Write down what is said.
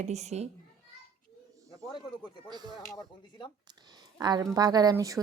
দিছি। আর বাগারে আমি।